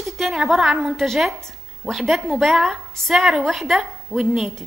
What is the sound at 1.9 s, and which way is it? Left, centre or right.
A woman's voice, centre.